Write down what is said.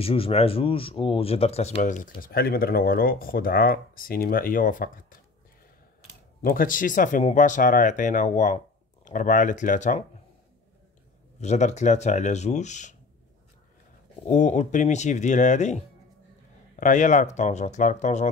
جوج مع جوج وجذر ثلاثة مع جذر ثلاثة، بحال اللي ما درنا والو، خدعة سينمائية وفقط. Donc هادشي صافي مباشرة يعطينا هو 4 على 3 جذر 3 على 2، وال primitive ديال هادي راه هي l'arctangente. L'arctangente.